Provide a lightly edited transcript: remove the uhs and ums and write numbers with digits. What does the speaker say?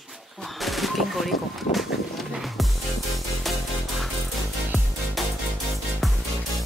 哇！要經過呢個。